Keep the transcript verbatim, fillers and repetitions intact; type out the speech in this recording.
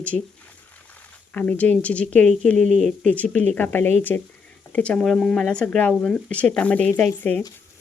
आम्ही जैनची जी केळी केलेली आहे त्याची पिल्ली कापायला यायचे, त्याच्यामुळं मग मला सगळं आवरून शेतामध्ये जायचं आहे.